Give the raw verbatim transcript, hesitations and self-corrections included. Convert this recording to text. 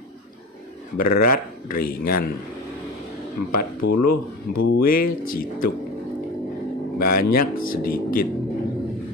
Berat, ringan. Empat puluh. Mbue, cituk. Banyak, sedikit.